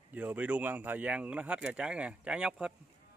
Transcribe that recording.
Vừa bị đuông ăn thời gian nó hết ra trái nè, trái nhóc hết.